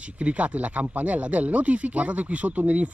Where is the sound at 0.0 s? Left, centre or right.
Right.